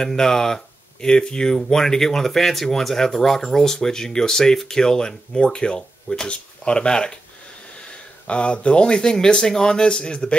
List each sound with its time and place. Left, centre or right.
0.0 s speech: centre